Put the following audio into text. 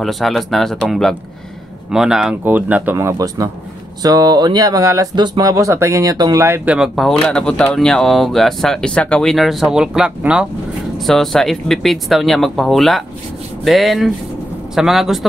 Halos-halos na sa tong vlog. Mo na ang code na to mga boss, no. So unya mga alas 2 mga boss, atayin niyo tong live kay magpahula na pud taon niya og isa ka winner sa wall clock, no. So sa FB page taon niya magpahula. Then sa mga gusto